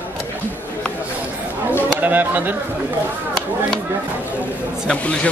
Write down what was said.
কটা ভাই আপনাদের? স্যাম্পল হিসেবে।